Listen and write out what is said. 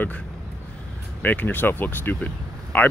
Making yourself look stupid. I